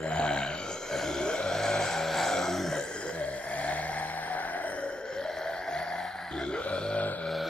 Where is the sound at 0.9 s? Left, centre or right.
Centre.